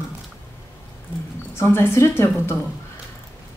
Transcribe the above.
存在するということを。